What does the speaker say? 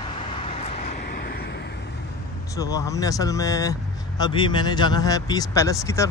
सो हमने असल में अभी मैंने जाना है पीस पैलेस की तरफ।